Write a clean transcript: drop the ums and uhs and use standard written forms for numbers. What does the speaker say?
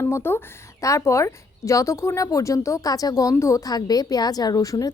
মতো। তারপর যতক্ষণ না পর্যন্ত কাঁচা গন্ধ থাকবে পেঁয়াজ আর রসুনের,